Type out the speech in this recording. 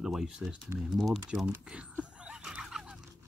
The wife says to me, more junk.